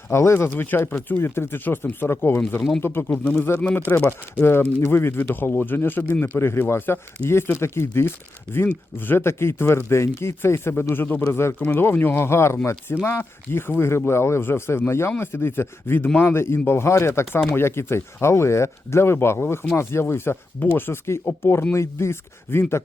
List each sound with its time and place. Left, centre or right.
0.1 s speech: left
0.3 s speech: left
3.1 s speech: left